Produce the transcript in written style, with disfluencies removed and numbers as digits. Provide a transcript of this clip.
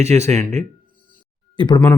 చేసేయండి. ఇప్పుడు మనం